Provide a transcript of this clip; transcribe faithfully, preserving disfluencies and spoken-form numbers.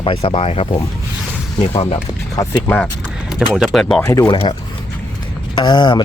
สบายๆครับผม มีความแบบคลาสสิกมาก เดี๋ยวผมจะเปิดเบาะให้ดูนะฮะ อ่ามัน